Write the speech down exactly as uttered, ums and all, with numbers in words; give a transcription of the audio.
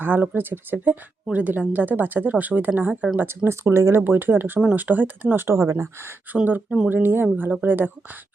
ভালো করে চেপে চেপে মুড়ে দিলাম, যাতে বাচ্চাদের অসুবিধা না হয়, কারণ বাচ্চাগুলো স্কুলে গেলে বই টই অনেক সময় নষ্ট হয়, তাতে নষ্ট হবে না। সুন্দর করে মুড়ে নিয়ে আমি ভালো করে দেখো।